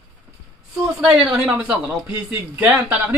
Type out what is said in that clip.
សួស្តីអ្នកនរគ្នាមកសងកណោ PC Game តើអ្នក។